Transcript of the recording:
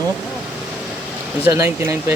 Isa 99 pesos.